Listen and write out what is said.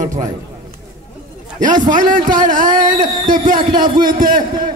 Try. Yes, final time, and they backed up with the.